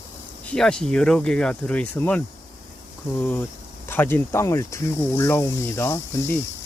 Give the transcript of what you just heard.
씨앗이 여러 개가 들어있으면 그 다진 땅을 들고 올라옵니다. 근데